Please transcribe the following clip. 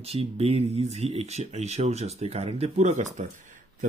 बेरीज ही 180 अंश असते, कारण ते पूरक असतात. तर